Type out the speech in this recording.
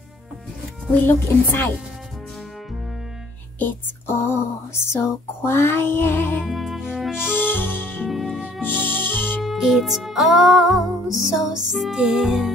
We look inside. It's all so quiet. Shh, shh. It's all so still.